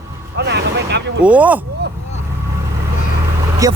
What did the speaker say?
เอาหน้าก็ไปกลับอยู่ โอ้ เกียร์